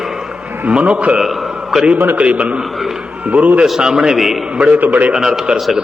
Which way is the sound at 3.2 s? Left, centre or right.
Right.